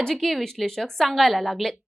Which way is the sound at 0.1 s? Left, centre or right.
Centre.